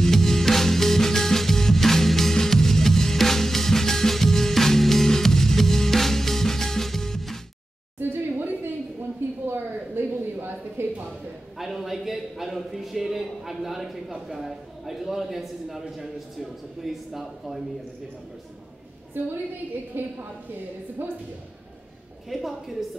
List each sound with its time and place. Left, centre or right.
0.0 s music: centre
8.0 s a sound: right
11.1 s a sound: centre
14.2 s a man's voice: centre
19.2 s a woman's voice: right
22.3 s a man's voice: centre